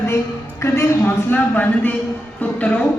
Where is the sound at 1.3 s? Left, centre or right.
Left.